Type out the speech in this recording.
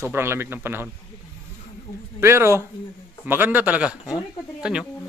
Sobrang lamig ng panahon. Pero maganda talaga. Oh, ito nyo.